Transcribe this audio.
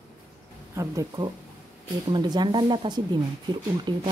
अब देखो, एक में डिजाइन डाल लिया था सीधी में, फिर उल्टी उतार।